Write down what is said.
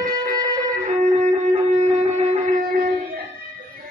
(no speech)